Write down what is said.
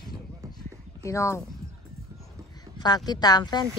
พี่น้อง ฝากติดตามแฟนเพ